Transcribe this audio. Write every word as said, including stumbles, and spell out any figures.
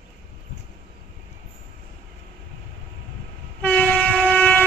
(no speech)